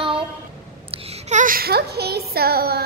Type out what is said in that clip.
Okay, so.